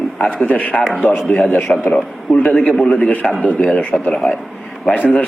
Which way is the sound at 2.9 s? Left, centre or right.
Left.